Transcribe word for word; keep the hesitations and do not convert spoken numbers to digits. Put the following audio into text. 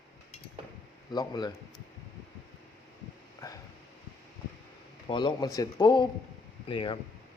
ล็อกมันเลย พอล็อกมันเสร็จปุ๊บ นี่ครับ